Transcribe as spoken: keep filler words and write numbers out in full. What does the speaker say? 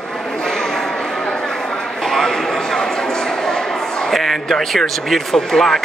And uh, here's a beautiful black.